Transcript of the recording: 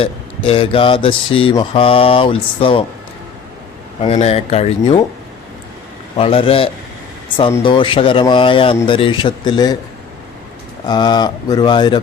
ഏകാദശി മഹാ ഉത്സവം അങ്ങനെ കഴിഞ്ഞു. വളരെ സന്തോഷകരമായ അന്തരീക്ഷത്തിൽ ഗുരുവായൂരപ്പ.